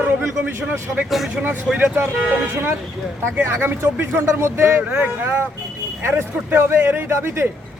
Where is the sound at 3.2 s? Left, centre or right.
Right.